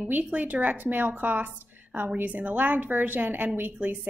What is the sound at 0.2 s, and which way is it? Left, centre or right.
A woman's voice, right.